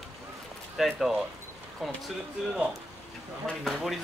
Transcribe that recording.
このツルツルのあまり登り。